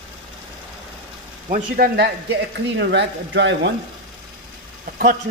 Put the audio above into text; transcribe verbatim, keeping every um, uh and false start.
Once you've done that, get a cleaner rag, a dry one, a cotton.